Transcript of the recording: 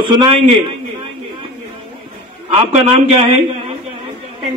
सुनाएंगे। आपका नाम क्या है?